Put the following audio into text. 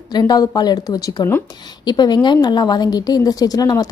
ரெண்டாவது பால் எடுத்து வச்சுக்கணும். இப்போ வெங்காயம் நல்லா வதங்கிட்டு இந்த ஸ்டேஜில் நம்ம